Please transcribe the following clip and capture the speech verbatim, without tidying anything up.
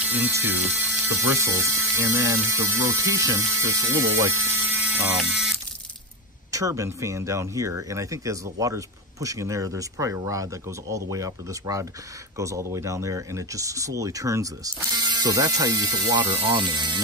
Into the bristles, and then the rotation, there's a little like um, turbine fan down here, and I think as the water's pushing in there, there's probably a rod that goes all the way up, or this rod goes all the way down there, and it just slowly turns this. So that's how you get the water on there.